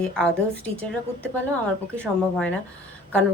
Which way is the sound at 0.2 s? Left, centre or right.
Centre.